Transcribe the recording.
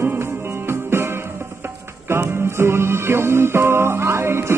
甘船强渡爱。